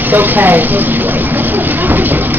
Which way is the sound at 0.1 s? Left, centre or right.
Right.